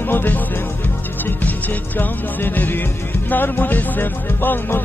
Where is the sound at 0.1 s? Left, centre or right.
Left.